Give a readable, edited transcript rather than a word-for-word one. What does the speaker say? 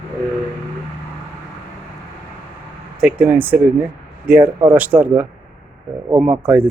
Teklemenin sebebini diğer araçlar da olmak kaydıyla.